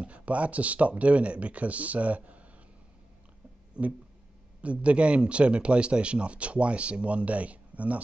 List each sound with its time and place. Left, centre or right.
0.0 s a man's voice: right
3.8 s a sound: right
4.6 s a man's voice: right